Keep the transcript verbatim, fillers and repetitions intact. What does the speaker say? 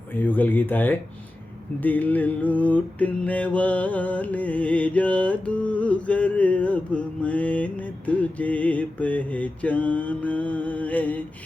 युगलगीत आहे. दिल लूटने वाले जादूगर, अब मैंने तुझे पहचाना है.